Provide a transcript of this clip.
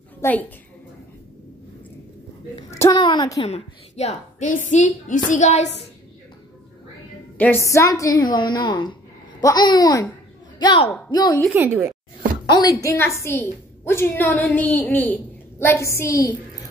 Like, turn around the camera. Yeah, they see, you see, guys? There's something going on. But only one. Yo, you can't do it. Only thing I see, what you know don't need me. Like you see.